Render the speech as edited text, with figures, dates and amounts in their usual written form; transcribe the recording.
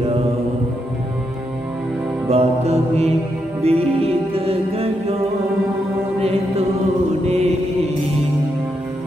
बात भी बीत गयो रे तूने।